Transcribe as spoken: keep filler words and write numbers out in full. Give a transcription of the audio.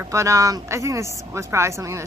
But um, I think this was probably something that